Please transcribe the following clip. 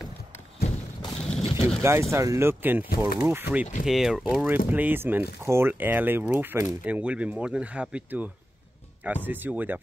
If you guys are looking for roof repair or replacement, call LA Roofing and we'll be more than happy to assist you with a